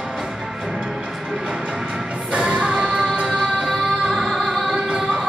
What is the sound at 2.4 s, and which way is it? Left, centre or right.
Music, right.